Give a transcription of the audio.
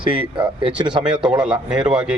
ಹೆಚ್ಚಿನ ಸಮಯ ತಗೊಳ್ಳಲ್ಲ, ನೇರವಾಗಿ.